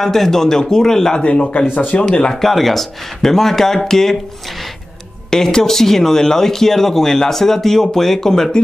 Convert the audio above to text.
Antes donde ocurre la deslocalización de las cargas. Vemos acá que este oxígeno del lado izquierdo con enlace dativo puede convertir.